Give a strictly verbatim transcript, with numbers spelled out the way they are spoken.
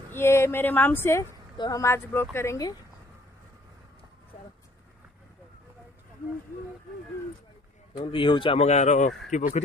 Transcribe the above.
ये मेरे माम से, तो हम आज ब्लॉग करेंगे। ଦେଖନ୍ତୁ, ଇଏ ହେଉଛି ଆମ ଗାଁର କି ପୋଖରୀ।